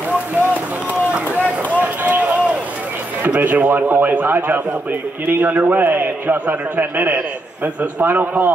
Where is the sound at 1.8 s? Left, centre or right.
Right.